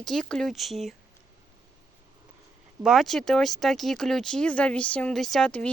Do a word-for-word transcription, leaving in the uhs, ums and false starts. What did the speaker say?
Такі ключі. Бачите, ось такі ключі за вісімдесят вісім.